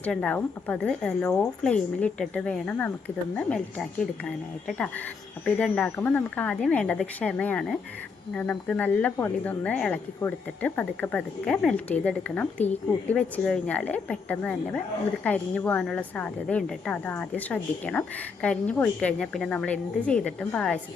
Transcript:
ഉണ്ടാവും. അപ്പോൾ അത് ലോ ഫ്ലെയിമിലിട്ടിട്ട് വേണം നമുക്കിതൊന്ന് മെൽറ്റാക്കി എടുക്കാനായിട്ട് കേട്ടോ. അപ്പോൾ ഇതുണ്ടാക്കുമ്പോൾ നമുക്ക് ആദ്യം വേണ്ടത് ക്ഷമയാണ്. നമുക്ക് നല്ല പോലെ ഇതൊന്ന് ഇളക്കി കൊടുത്തിട്ട് പതുക്കെ പതുക്കെ മെൽറ്റ് ചെയ്തെടുക്കണം. തീ കൂട്ടി വെച്ച് കഴിഞ്ഞാൽ പെട്ടെന്ന് തന്നെ ഇത് കരിഞ്ഞു പോകാനുള്ള സാധ്യതയുണ്ട് കേട്ടോ. അത് ആദ്യം ശ്രദ്ധിക്കണം. കരിഞ്ഞു പോയി കഴിഞ്ഞാൽ പിന്നെ നമ്മൾ എന്ത് ചെയ്തിട്ടും പായസത്തിന്